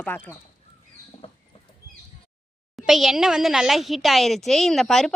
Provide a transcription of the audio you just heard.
பார்க்கலாம். இப்போ எண்ணெய் வந்து நல்லா ஹீட் ஆயிருச்சு. இந்த பருப்பு.